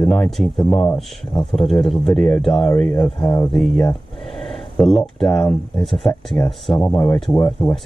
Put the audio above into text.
The 19th of March, I thought I'd do a little video diary of how the lockdown is affecting us. I'm on my way to work, the West.